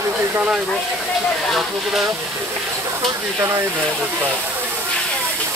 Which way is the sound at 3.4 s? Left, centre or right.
Right.